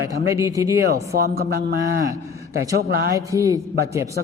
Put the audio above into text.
ทำได้ดีทีเดียว ฟอร์มกำลังมา แต่โชคร้ายที่บาดเจ็บซะ